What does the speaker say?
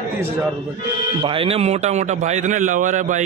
30,000 रुपये। भाई ने मोटा मोटा, भाई इतने लवर है भाई।